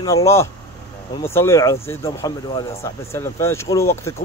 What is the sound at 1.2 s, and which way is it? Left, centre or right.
A man's voice, centre.